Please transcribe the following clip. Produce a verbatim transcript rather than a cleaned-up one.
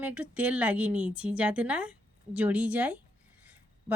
আমি একটু তেল লাগিয়ে নিয়েছি যাতে না জড়িয়ে যায়।